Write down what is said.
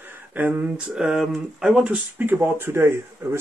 And I want to speak about today.